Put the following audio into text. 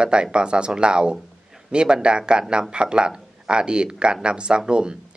ະໄຕປະຊາຊົນລາວ, ມີບັນດາການນຳພັກລັດ, ອະດີດການນຳຊາວໜຸ່ມ,